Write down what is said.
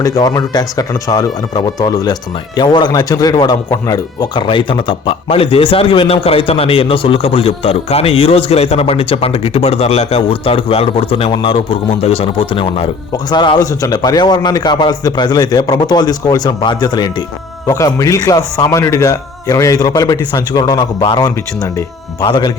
Government tax కట్టడం చాలు అని ప్రభుత్వాలు వదిలేస్తున్నాయి. ఎవడికి నచ్చిన రేటు వాడు అమ్ముకుంటున్నాడు, ఒక రైతన్న తప్ప. మళ్ళీ దేశానికి వెన్నెముక రైతన్న అని ఎన్నో సొల్లు కబుర్లు చెప్తారు. కానీ ఈ రోజుకి రైతన్న పండించే పంట గిట్టుబాటు ధర లేక ఊర్తాడుకు వేలడపడుతూనే ఉన్నారు, పురుగు మందు చనిపోతూనే ఉన్నారు. ఒకసారి ఆలోచించండి, పర్యావరణాన్ని కాపాడాల్సింది ప్రజలైతే ప్రభుత్వాలు తీసుకోవాల్సిన బాధ్యతలు ఏంటి? ఒక మిడిల్ క్లాస్ సామాన్యుడిగా 25 రూపాయలు పెట్టి సంచి కొనడం నాకు భారం అనిపించిందండి. బాధ కలిగి.